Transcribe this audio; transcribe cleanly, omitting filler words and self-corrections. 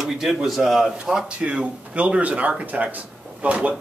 What we did was talk to builders and architects about what